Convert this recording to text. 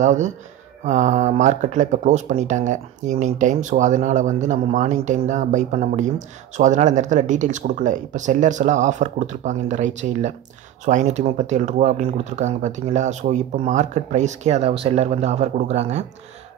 அதாவது மார்க்கெட்டில் இப்போ க்ளோஸ் பண்ணிட்டாங்க evening time. So அதனால் வந்து நம்ம மார்னிங் டைம் தான் பை பண்ண முடியும். ஸோ அதனால் இந்த இடத்துல டீட்டெயில்ஸ் கொடுக்கல. இப்போ செல்லர்ஸ் எல்லாம் ஆஃபர் கொடுத்துருப்பாங்க இந்த ரைட் சைடில். ஸோ 537 ரூபா அப்படின்னு கொடுத்துருக்காங்க பார்த்தீங்களா. ஸோ இப்போ மார்க்கெட் ப்ரைஸ்க்கே அதை செல்லர் வந்து ஆஃபர் கொடுக்குறாங்க.